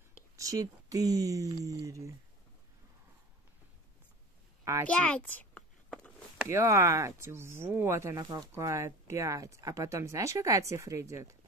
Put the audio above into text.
4. 5. 5. Вот она какая, 5. А потом, знаешь, какая цифра идет?